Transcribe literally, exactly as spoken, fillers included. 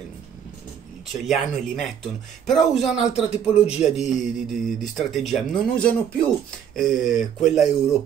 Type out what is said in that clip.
Ce li hanno e li mettono, però usano un'altra tipologia di, di- di- di strategia, non usano più eh, quella europea.